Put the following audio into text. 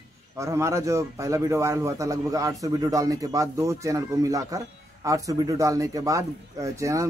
और हमारा जो पहला वीडियो वायरल हुआ था लगभग 800 वीडियो डालने के बाद, दो चैनल को मिलाकर 800 वीडियो डालने के बाद चैनल।